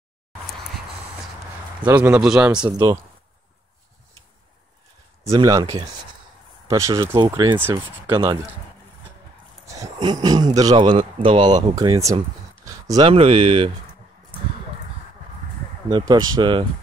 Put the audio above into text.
Зараз ми наближаємося до землянки. Перше житло українців в Канаді. Держава давала українцям землю, і найперше.